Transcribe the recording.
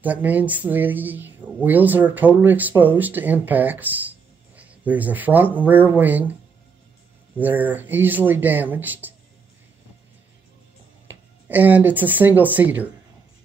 That means the wheels are totally exposed to impacts. There's a front and rear wing. They're easily damaged. And it's a single seater.